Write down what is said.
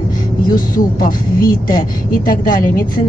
Юсупов, Витте и так далее. Меценаты.